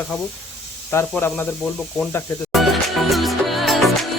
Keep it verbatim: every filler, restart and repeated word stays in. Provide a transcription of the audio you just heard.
খাবো, তারপর আপনাদের বলবো কোনটা খেতে।